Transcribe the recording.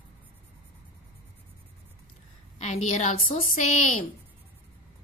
And here also same.